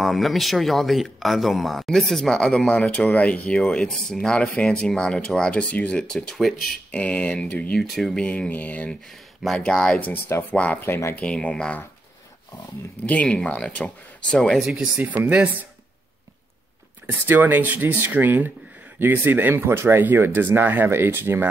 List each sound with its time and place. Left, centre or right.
0.0 s speech: centre
6.1 s speech: centre
6.9 s speech: left
7.7 s speech: centre
8.3 s speech: left
9.4 s speech: centre
9.9 s speech: left
13.0 s speech: left
14.6 s speech: centre
15.2 s speech: right
17.0 s speech: right